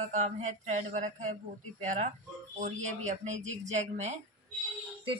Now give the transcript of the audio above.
काम है, thread work है, बहुत ही प्यारा। और ये भी अपने जिग जैग में।